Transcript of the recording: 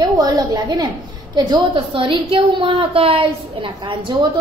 કેવું અલગ લાગે ને કે જોવો તો શરીર કેવું મહાકાય, એના કાન જોવો તો.